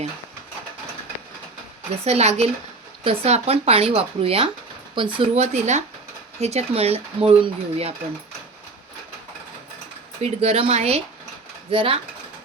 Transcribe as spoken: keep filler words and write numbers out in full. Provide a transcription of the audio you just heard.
जसं लागेल तसं आपण पाणी वापरूया, पण सुरुवातीला ह्याच्यात मळ मळून घेऊया आपण. पीठ गरम आहे जरा.